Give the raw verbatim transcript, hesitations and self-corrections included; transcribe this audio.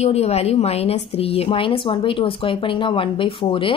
உடைய value minus three minus one by two square பண்ணிங்கன்னா one by four.